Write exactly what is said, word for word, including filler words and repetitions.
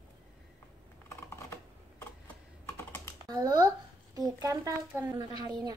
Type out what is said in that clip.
Lalu ditempel ke mataharinya.